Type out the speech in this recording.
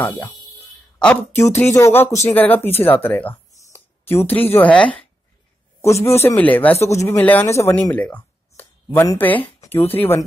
आ गया। अब Q3 जो होगा कुछ नहीं करेगा, पीछे जाता रहेगा। Q3 जो है कुछ भी उसे मिले, वैसे कुछ भी मिलेगा नहीं, उसे 1 ही मिलेगा। 1 पे Q3 1।